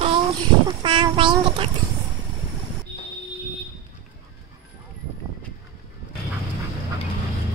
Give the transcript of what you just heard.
பயந்துட்டான்.